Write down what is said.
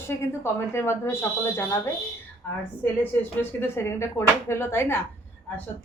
অবশ্যই কিন্তু কমেন্টের মাধ্যমে সকলে জানাবে। আর ছেলে শেষমেশ কিন্তু সেটিংটা করেই ফেললো, তাই না? আর সত্যি।